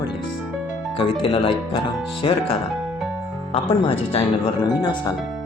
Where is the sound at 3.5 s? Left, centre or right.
Left.